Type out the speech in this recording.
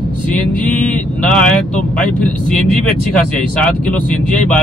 CNG ना आए तो भाई फिर सीएनजी भी अच्छी खासी आई, 7 किलो सीएनजी आई,